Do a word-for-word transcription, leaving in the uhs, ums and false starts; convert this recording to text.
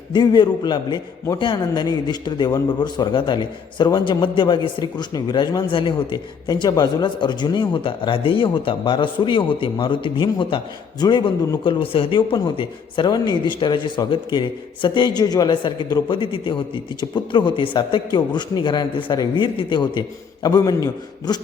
दिव्य रूप लाभले. मोठ्या आनंदाने युधिष्ठिर देवांबरोबर स्वर्गात आले. सर्वांच्या मध्यभागी श्रीकृष्ण विराजमान झाले होते. त्यांच्या बाजूलाच अर्जुनही होता, राधेय होता, बारा सूर्य होते, मारुती भीम होता, जुळे बंधू नकुल व सहदेव पण होते. सर्वांनी युधिष्ठिराचे स्वागत केले. सतेज ज्वालासारखी द्रौपदी तिथे होती. तिचे पुत्र होते सातक्य व वृष्णी घराण्यातील सारे वीर तिथे होते. अभिमन्यू दृष्ट.